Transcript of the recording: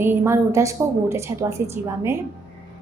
ညီမတို့ dashboard ကိုတစ်ချက်သွားစစ်ကြည့်ပါမယ်။